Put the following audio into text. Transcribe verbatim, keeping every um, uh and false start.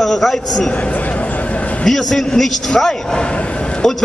Reizen. Wir sind nicht frei. Und